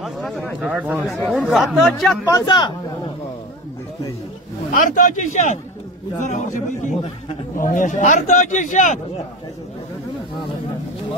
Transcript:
4750۔ 4800۔ 4800۔